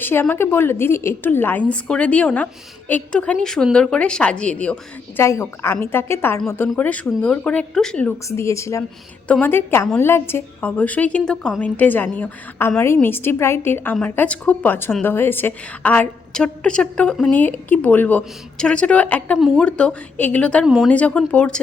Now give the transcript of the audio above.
সে আমাকে বলল, দিদি একটু লাইন্স করে দিও না, একটুখানি সুন্দর করে সাজিয়ে দিও। যাই হোক, আমি তাকে তার মতন করে সুন্দর করে একটু লুকস দিয়েছিলাম। তোমাদের কেমন লাগছে অবশ্যই কিন্তু কমেন্টে জানিও। আমার এই মিষ্টি ব্রাইডটির আমার কাজ খুব পছন্দ হয়েছে। আর ছোট্ট ছোট্ট মানে কি বলবো, ছোটো ছোটো একটা মুহূর্ত, এগুলো তার মনে যখন পড়ছে।